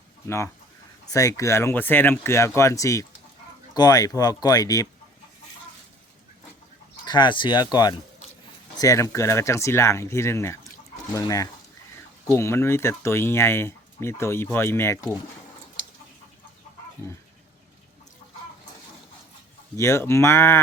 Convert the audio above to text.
เนาะ ใส่เกลือลงไป แช่น้ำเกลือก่อนสิก้อย เพราะว่าก้อยดิบ ฆ่าเชื้อก่อน แช่น้ำเกลือแล้วก็จั่งสิล้างอีกทีนึงเนี่ย เบิ่งแน่ กุ้งมันมีแต่ตัวใหญ่ มีตัวอีพ่ออีแม่กุ้ง เยอะมา